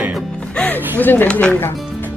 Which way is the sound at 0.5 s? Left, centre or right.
Centre.